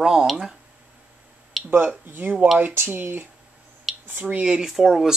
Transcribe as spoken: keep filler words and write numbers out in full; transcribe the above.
Wrong, but U Y T three eighty-four was.